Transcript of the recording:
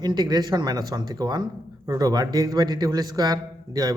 Integration -1 থেকে 1 root over dx by dt whole square dy.